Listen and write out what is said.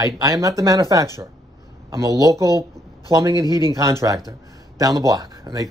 I am not the manufacturer. I'm a local plumbing and heating contractor down the block. And they